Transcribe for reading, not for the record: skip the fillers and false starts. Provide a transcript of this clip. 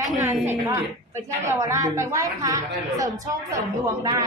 งานเสร็จก็ไปเที่ยวเยาวราชไปไหว้พระเสริมโชคเสริมดวงได้。